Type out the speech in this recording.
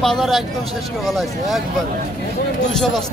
বাজার একদম শেষ করে ফেলাইছে একবারে 200।